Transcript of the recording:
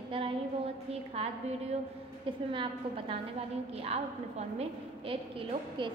लेकर आई हूँ बहुत ही खास वीडियो, जिसमें मैं आपको बताने वाली हूँ कि आप अपने फ़ोन में 8 किलो कैसे।